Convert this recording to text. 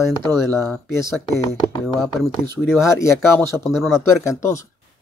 Dentro de la pieza que le va a permitir subir y bajar. Y acá vamos a poner una tuerca entonces.